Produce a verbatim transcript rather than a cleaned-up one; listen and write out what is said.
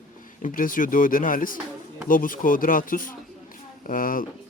Impressio duodenalis, lobus quadratus, e,